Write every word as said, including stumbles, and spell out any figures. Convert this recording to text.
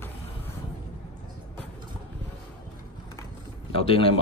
Đầu tiên là em.